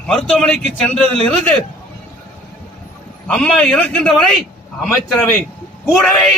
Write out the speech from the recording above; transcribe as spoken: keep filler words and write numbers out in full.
மருத்துவமனைக்கு சென்றதிலிருந்து அம்மா இறக்கின்ற வரை அமைச்சரவை கூடவே.